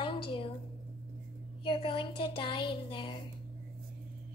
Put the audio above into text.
You. You're going to die in there.